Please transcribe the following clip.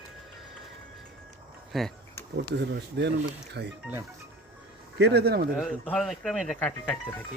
হ্যাঁ। পড়তেছে রস দেন, আমরা খাই। কেটে দেন আমাদের। ধরেন একটু আমি এটা কাটতে থাকি।